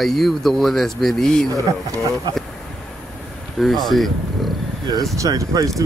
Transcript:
You the one that's been eating. Shut up, bro. Let me see. Yeah, it's a change of pace too.